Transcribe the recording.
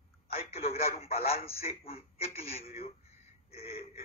Hay que lograr un balance, un equilibrio.